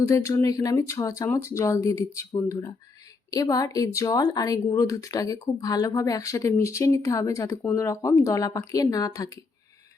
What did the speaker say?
দুধের জন্য এখানে আমি 6 চামচ জল দিয়ে দিচ্ছি বন্ধুরা। এবার এই জল আর এই গুঁড়ো দুধটাকে খুব ভালোভাবে একসাথে মিশিয়ে নিতে হবে যাতে কোনো রকম দলা পাকিয়ে না থাকে।